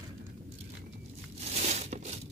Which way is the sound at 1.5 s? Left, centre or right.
Right.